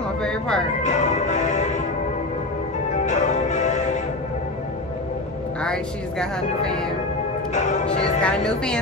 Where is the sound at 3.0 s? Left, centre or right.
Left.